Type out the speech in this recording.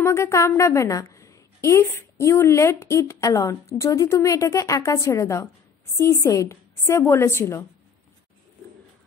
তোমাকে কামড়াবে না। If you let it alone, যদি তুমি এটাকে একা ছেড়ে দাও। She said, সে বলেছিল।